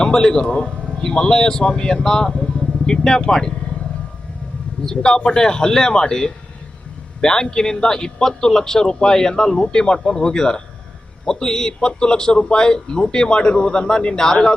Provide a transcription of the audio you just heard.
ಬೆಂಬಲಿಗರು ಈ ಮಲ್ಲಯ್ಯ ಸ್ವಾಮಿಯನ್ನ ಕಿಡ್ನ್ಯಾಪ್ ಮಾಡಿ ಸಿಕ್ಕಾಪಟ್ಟೆ ಹಲ್ಲೆ ಮಾಡಿ ಬ್ಯಾಂಕಿನಿಂದ 20 ಲಕ್ಷ ರೂಪಾಯಿಯನ್ನ ಲೂಟಿ ಮಾಡ್ಕೊಂಡು ಹೋಗಿದ್ದಾರೆ. ಮತ್ತು ಈ 20 ಲಕ್ಷ ರೂಪಾಯಿ ಲೂಟಿ ಮಾಡಿರುವುದನ್ನ ನಿನ್ನ ಯಾರಿಗಾದ್ರೂ.